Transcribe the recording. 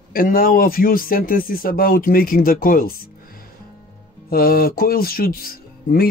And now a few sentences about making the coils. Coils should